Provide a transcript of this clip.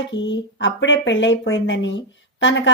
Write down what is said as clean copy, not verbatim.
అప్పుడే పెళ్ళైపోయిందని, తనకు.